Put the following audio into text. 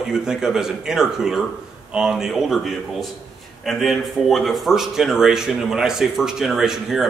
You would think of as an intercooler on the older vehicles. And then for the first generation, and when I say first generation here,